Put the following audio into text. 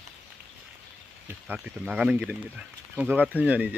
밖에 좀 나가는 길입니다. 평소 같으면 이제.